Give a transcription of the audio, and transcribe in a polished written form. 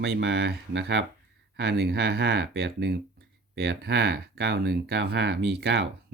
ไม่มานะครับ 51 55 81 85 91 95 มี 9